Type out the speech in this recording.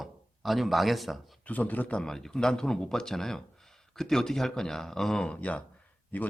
아니면 망했어. 두 손 들었단 말이죠. 그럼 난 돈을 못 받잖아요. 그때 어떻게 할 거냐? 야, 이거.